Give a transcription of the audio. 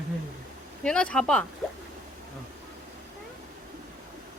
얘나 잡아.